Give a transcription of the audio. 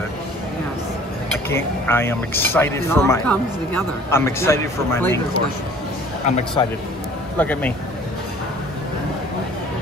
Yes. I can't. I am excited for It all my comes together. I'm excited for my main course. I'm excited. Look at me.